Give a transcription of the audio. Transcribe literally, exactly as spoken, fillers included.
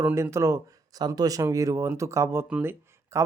రెండింతలు సంతోషం వీరి వంతు కాబోతుంది.